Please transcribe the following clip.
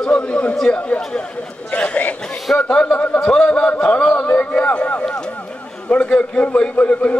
चौधरी पूछिया के थारा छोरा ना थाना ले गया। बन के क्यों भाई? बोले क्यों?